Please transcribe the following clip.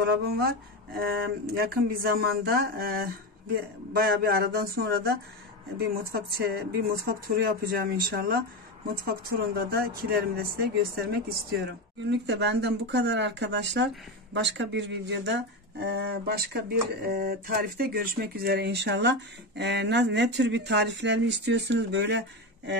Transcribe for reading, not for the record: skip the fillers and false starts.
Dolabım var. Yakın bir zamanda bayağı bir aradan sonra da bir mutfak turu yapacağım inşallah. Mutfak turunda da kilerimi de size göstermek istiyorum. Günlük de benden bu kadar arkadaşlar. Başka bir videoda başka bir tarifte görüşmek üzere inşallah. Ne tür bir tarifler mi istiyorsunuz? Böyle.